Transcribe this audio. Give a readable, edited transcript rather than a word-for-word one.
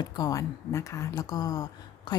ก่อนนะคะ แล้วก็ค่อย